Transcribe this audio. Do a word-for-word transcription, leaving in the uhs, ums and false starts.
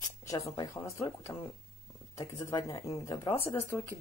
Сейчас он поехал на стройку, там так за два дня и не добрался до стройки.